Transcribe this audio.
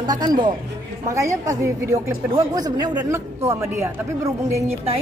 Berantakan, Bo. Makanya pas di video klip kedua gue sebenarnya udah enek tuh sama dia. Tapi berhubung dia nyiptain.